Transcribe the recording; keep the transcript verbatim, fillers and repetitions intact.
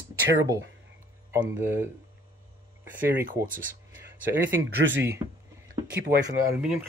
Terrible on the fairy quartzes. So anything drizzy, keep away from the aluminium.